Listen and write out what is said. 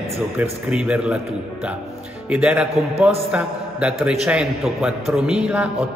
Per scriverla tutta ed era composta da 304.800.